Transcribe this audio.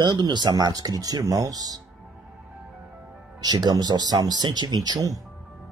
Meus amados queridos irmãos, chegamos ao Salmo 121.